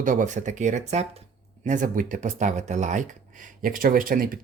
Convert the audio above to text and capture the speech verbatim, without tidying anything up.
Сподобався такий рецепт, не забудьте поставити лайк. Якщо ви ще не підписані,